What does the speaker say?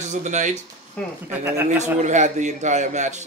Of the night, and then at least we would have had the entire match.